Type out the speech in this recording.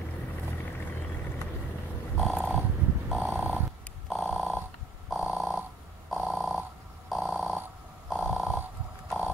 (no speech)